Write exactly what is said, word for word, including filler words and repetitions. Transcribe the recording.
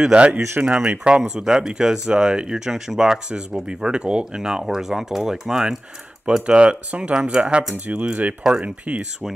Do that, you shouldn't have any problems with that because uh, your junction boxes will be vertical and not horizontal like mine. But uh, sometimes that happens. You lose a part in piece when